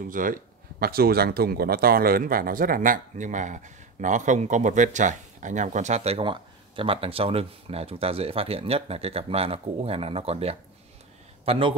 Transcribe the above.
Xuống dưới. Mặc dù rằng thùng của nó to lớn và nó rất là nặng nhưng mà nó không có một vết chảy. Anh em quan sát thấy không ạ? Cái mặt đằng sau lưng là chúng ta dễ phát hiện nhất là cái cặp loa nó cũ hay là nó còn đẹp. Phần logo.